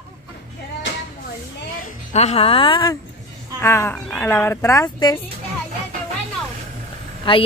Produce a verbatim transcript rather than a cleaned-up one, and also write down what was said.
Yo ahora voy a moler. Ajá. A, a lavar trastes. Ayer, qué bueno. Ayer.